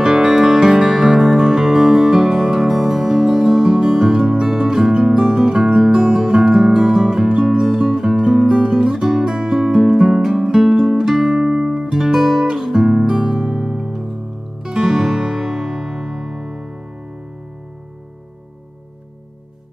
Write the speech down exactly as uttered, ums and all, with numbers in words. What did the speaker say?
(no speech)